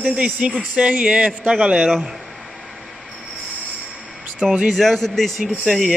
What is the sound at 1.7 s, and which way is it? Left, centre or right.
Speech, centre.